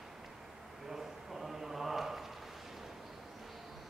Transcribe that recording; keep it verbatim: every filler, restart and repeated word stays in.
いきます。